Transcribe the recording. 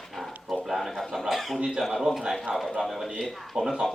ครบแล้วนะครับสำหรับผู้ที่จะมาร่วมแถลงข่าวกับเราในวันนี้ ผมทั้งสอง